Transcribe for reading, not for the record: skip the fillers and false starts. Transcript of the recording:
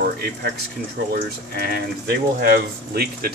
Apex controllers, and they will have leak